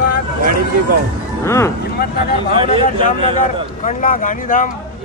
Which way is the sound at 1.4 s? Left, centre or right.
Centre.